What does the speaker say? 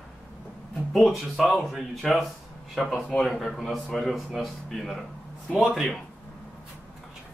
Полчаса уже или час. Сейчас посмотрим, как у нас сварился наш спиннер. Смотрим!